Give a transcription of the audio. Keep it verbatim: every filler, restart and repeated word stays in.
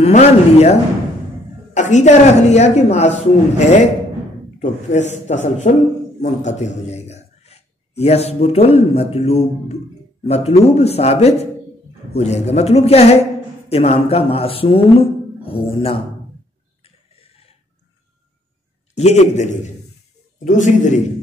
मान लिया, अकीदा रख लिया कि मासूम है, तो फिर तसलसल मुनक़ति हो जाएगा। यसबुतुल मतलूब, मतलूब साबित हो जाएगा। मतलूब क्या है? इमाम का मासूम होना। ये एक दलील है। दूसरी दलील।